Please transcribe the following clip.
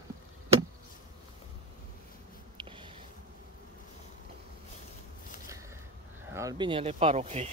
Albinele par ok.